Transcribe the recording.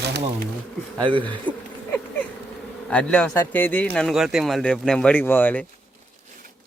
అది అట్లే ఒకసారి చేది నన్ను కొడితే మళ్ళీ రేపు నేను బడికి పోవాలి.